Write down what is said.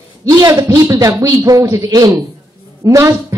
Ye are the people that we voted in, not